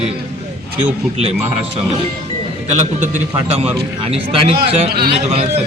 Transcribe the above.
Pave फुटलंय महाराष्ट्रामध्ये, त्याला कुठंतरी फाटा मारून आणि स्थानिकच्या उमेदवारांसाठी.